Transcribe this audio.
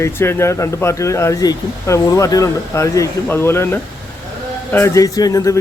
ജയിച്ചു കഴിഞ്ഞാൽ രണ്ട് പാർട്ടികൾ ആര് ജയിക്കും, അങ്ങനെ മൂന്ന് പാർട്ടികളുണ്ട്, ആര് ജയിക്കും. അതുപോലെ തന്നെ ജയിച്ചു കഴിഞ്ഞാൽ.